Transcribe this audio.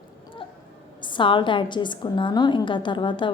Salt add చేసుకున్నాను. ఇంకా తర్వాత.